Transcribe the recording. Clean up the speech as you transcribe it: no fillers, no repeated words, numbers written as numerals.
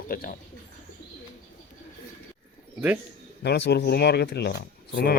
വെച്ചാൽ മതി. ഇത് നമ്മുടെ സുറുമ വർഗത്തിലുള്ളതാണ്. സുറുമ.